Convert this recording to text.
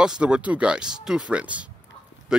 There were two guys, two friends. They